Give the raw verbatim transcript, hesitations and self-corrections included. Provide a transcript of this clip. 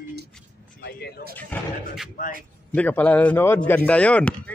Si Mike. Hindi ka pala nanonood. Ganda yon.